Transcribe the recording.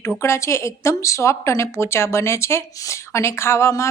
ઢોકળા છે એકદમ સોફ્ટ અને પોચા બને છે અને ખાવામાં.